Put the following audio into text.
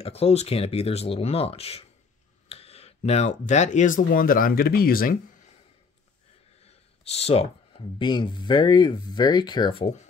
A closed canopy, there's a little notch. Now, that is the one that I'm going to be using. So, being very, very careful.